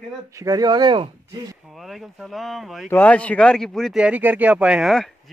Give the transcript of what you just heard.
शिकारी आ गए हो? जी। वालेकुम सलाम भाई। तो आज शिकार की पूरी तैयारी करके आप आए हैं? हाँ?